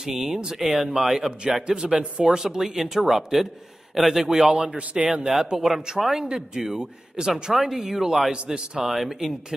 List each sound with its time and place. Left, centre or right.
0.0 s speech: centre
5.2 s speech: centre
8.3 s a man's voice: centre
8.8 s speech: centre